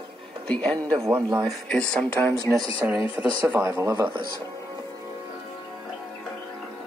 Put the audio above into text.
The end of one life is sometimes necessary for the survival of others.